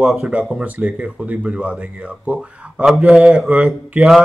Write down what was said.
आपसे डॉक्यूमेंट्स लेके खुद ही भिजवा देंगे आपको। अब जो है क्या।